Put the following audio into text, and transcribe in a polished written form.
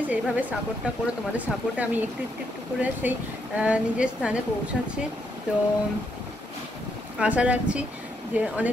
এইভাবে সাপোর্টটা করে, তোমাদের সাপোর্টে আমি একটু একটু একটু করে সেই নিজের স্থানে পৌঁছাচ্ছি। তো আশা রাখছি যে অনেক।